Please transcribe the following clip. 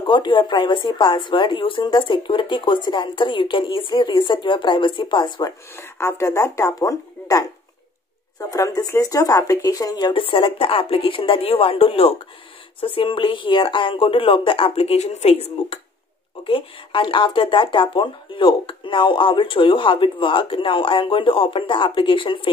Forgot your privacy password. Using the security question answer, you can easily reset your privacy password. After that, tap on done. So from this list of application, you have to select the application that you want to lock. So simply here I am going to lock the application Facebook. Okay, and after that tap on lock. Now I will show you how it works. Now I am going to open the application.